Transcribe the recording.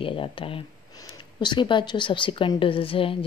दिया जाता है। उसके बाद जो सब्सिक्वेंट डोजेज है।